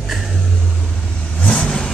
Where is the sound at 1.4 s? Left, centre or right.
Left.